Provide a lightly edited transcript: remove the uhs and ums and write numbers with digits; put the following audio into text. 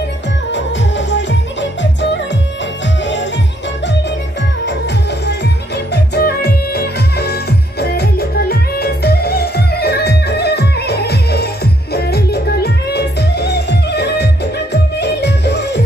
(no speech)